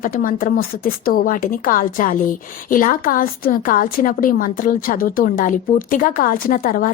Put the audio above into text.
మంత్రము స్తుతిస్తూ వాటిని కాల్చాలి. ఇలా కాల్చినప్పుడు ఈ మంత్రాలు చదువుతూ ఉండాలి. పూర్తిగా కాల్చిన తర్వాత.